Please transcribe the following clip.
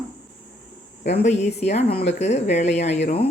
ரொம்ப ஈஸியாக நம்மளுக்கு வேலையாயிரும்.